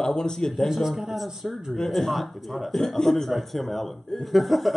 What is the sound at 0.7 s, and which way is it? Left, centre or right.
Speech, centre.